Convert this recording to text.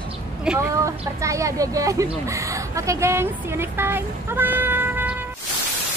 Oh, percaya deh, geng. Oke, geng, see you next time. Bye bye.